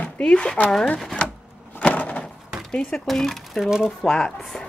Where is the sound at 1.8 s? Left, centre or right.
Left.